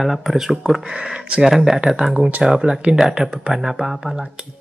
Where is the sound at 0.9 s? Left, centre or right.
Right.